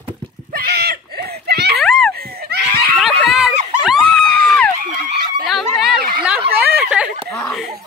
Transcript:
La Fer. La Fer, la Fer.